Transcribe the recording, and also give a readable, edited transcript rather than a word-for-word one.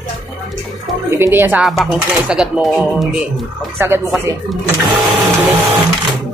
Depende yan sa apak kung naisagad mo o hindi. Pag isagad mo kasi, bilis.